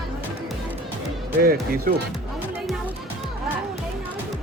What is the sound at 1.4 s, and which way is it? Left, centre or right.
Speech, right.